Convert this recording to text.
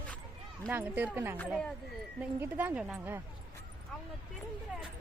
இன்னும் அங்கிட்டு இருக்குனாங்களே, இந்த இங்கிட்டு தான் சொன்னாங்க. அவங்க திரும்புற.